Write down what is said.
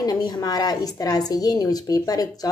नमी हमारा इस तरह से ये न्यूज़पेपर एक।